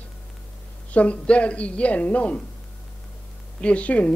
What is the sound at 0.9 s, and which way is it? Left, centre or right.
A woman's voice, left.